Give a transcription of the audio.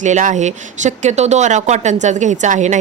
आहे. शक्यतो दोरा कॉटनचाच घ्यायचा आहे, नाही.